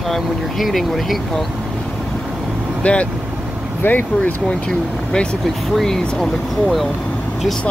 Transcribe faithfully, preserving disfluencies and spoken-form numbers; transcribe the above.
Time when you're heating with a heat pump, that vapor is going to basically freeze on the coil, just like.